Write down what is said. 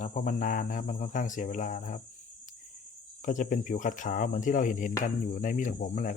เพราะมันนานนะครับ มันค่อนข้างเสียเวลานะครับ ก็จะเป็นผิวขัดขาวเหมือนที่เราเห็นกันอยู่ในมีดของผมนั่นแหละ